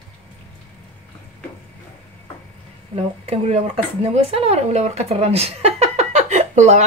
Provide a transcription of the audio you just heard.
ولا كنقولوا لها ورقة سيدنا موسى ولا ورقة الرنج. الله.